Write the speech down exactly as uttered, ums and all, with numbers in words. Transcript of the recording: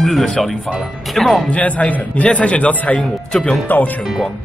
日的小林发廊。要不然我们现在猜拳，你现在猜拳只要猜赢我，就不用倒全光。